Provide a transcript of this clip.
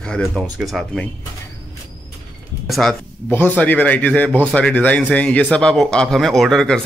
दिखा देता हूँ उसके साथ में ही। साथ बहुत सारी वैरायटीज़ है, बहुत सारे डिज़ाइंस हैं, ये सब आप हमें ऑर्डर कर।